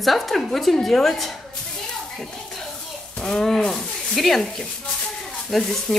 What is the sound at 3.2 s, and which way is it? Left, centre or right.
Speech, centre.